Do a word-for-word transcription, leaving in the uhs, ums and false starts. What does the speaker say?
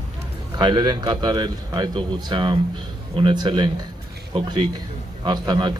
Քայլեր են կատարել այդ ուղղությամբ, ունեցել ենք փոքրիկ հաղթանակ։